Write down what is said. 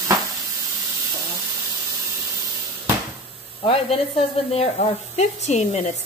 All right, then it says when there are 15 minutes